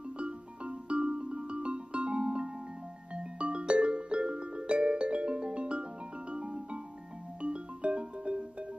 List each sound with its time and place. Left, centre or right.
0.2 s music: right